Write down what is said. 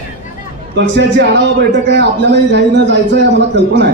पक्षाची आढावा बैठक आहे, आपल्यालाही घाईनं जायचं आहे, मला कल्पना आहे.